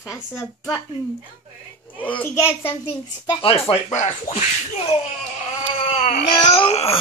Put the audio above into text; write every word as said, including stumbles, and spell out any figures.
Press the button to get something special. I fight back. No.